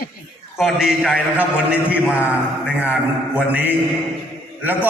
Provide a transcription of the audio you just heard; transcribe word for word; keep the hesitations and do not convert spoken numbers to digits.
ก็ดีใจนะครับวันนี้ที่มาในงานวันนี้ แล้วก็